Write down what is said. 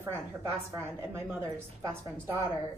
Friend, her best friend, and my mother's best friend's daughter.